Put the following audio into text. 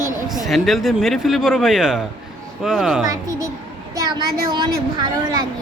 Sandal দিয়ে মেরে ফেলে বড় ভাইয়া। ওয়াও। বাতি দেখতে আমাদের অনেক ভালো লাগে।